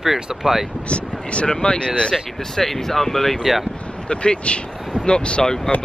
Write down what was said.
Experience to play. It's an amazing setting. The setting is unbelievable. Yeah. The pitch, not so unbelievable.